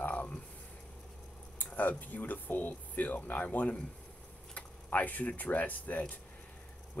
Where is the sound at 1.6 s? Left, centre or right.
Left.